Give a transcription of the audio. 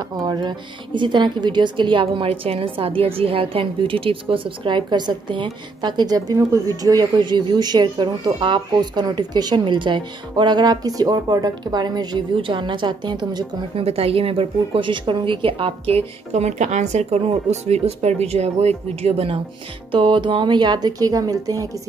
और इसी तरह की वीडियोस के लिए आप हमारे channel Sadia ji health and beauty tips को सब्सक्राइब कर सकते हैं, ताकि जब भी मैं कोई वीडियो या कोई रिव्यू शेयर करूं तो आपको उसका नोटिफिकेशन मिल जाए। और अगर आप किसी और प्रोडक्ट के बारे में रिव्यू जानना चाहते हैं तो मुझे कमेंट में बताइए, मैं भरपूर कोशिश करूँगी कि आपके कमेंट का आंसर करूँ और उस पर भी जो है वो एक वीडियो बनाऊँ। तो दुआओं में याद रखिएगा, मिलते हैं किसी।